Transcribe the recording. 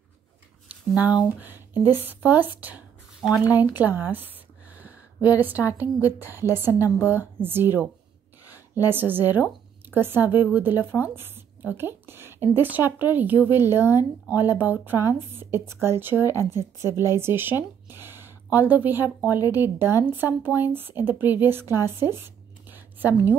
Now, in this first online class, we are starting with lesson number 0. Lesson 0, Que savez-vous de la France? Okay. In this chapter, you will learn all about France, its culture and its civilization. Although we have already done some points in the previous classes, some new